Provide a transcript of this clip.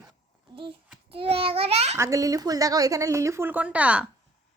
আগে লিলি ফুল দেখাও। এখানে লিলি ফুল কোনটা?